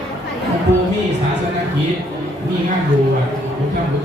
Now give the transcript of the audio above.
หลวงปู่มีศาสนกิจ มีงานบวช ผมทำบุญ